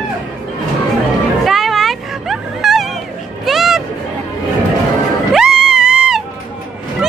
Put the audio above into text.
ได้ไหม เก็บ